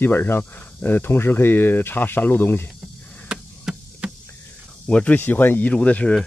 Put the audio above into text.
基本上，同时可以插三路东西。我最喜欢彝族的是。